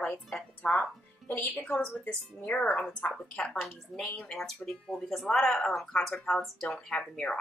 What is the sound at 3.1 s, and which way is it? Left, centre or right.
Speech, centre.